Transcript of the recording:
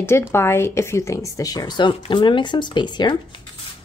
I did buy a few things this year, so I'm gonna make some space here.